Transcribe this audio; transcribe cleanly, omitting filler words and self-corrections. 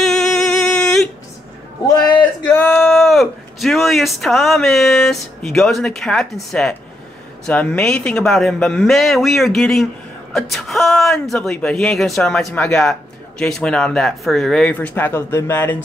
Elite! Let's go! Julius Thomas. He goes in the captain set. So I may think about him, but man, we are getting tons of elite, but he ain't going to start on my team. I got Jace went on that for the very first pack of the Madden.